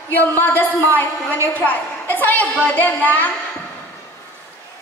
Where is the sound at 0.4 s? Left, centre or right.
Left.